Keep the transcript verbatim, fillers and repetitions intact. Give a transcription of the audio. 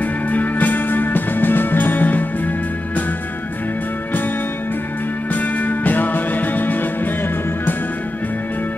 We are in the middle.